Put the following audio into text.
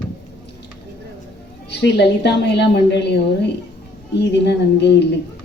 ಶ್ರೀ ಲಲಿತಾ ಮಹಿಳಾ ಮಂಡಳಿಯವರು ಈ ದಿನ ನನಗೆ ಇಲ್ಲಿ.